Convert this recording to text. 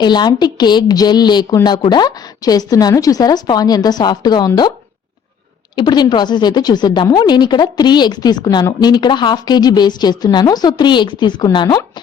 ఎలాంటి cake gel లేకుండా కూడా చేస్తున్నాను. చూసారా స్పాంజ్ ఎంత సాఫ్ట్గా ఉందో. ఇప్పుడు దీని ప్రాసెస్ అయితే చూసేద్దాము. నేను ఇక్కడ 3 ఎగ్స్ తీసుకున్నాను. నేను ఇక్కడ half KG base చేస్తున్నాను. సో 3 ఎగ్స్ తీసుకున్నాను.